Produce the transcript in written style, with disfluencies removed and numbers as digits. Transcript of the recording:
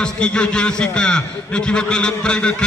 Castillo Jessica, equivoca la entrega.